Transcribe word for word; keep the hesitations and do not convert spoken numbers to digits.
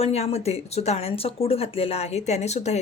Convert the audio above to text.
पण यामध्ये जो दाण्यांचा कूट घातलेला आहे त्याने सुद्धा.